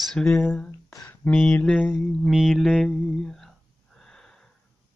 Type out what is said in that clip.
Свет милей, милей.